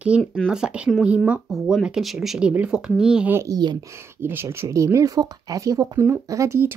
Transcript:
النصائح المهمة هو ما كنشعلوش عليه من الفوق نهائيا. الا شعلتو عليه من الفوق عافية فوق منه غادي.